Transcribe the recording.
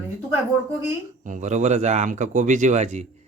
म्हणजे तू काय बोडको की? मग बरोबरच आहे, आमका कोबीची भाजी.